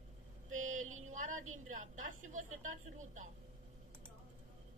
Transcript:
Pe linioara din dreapta și vă setați ruta.